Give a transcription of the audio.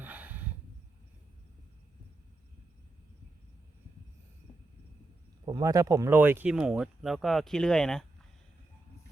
ผมว่าถ้าผมโรยขี้หมูแล้วก็ขี้เลื่อยนะ